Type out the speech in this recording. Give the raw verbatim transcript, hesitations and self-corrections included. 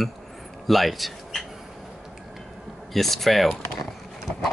Light is fail.